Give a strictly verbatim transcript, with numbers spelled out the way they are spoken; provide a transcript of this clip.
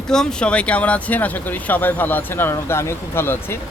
আলাইকুম, সবাই কেমন আছেন? আশা করি সবাই ভালো আছেন। আর মধ্যে আমিও খুব ভালো আছি।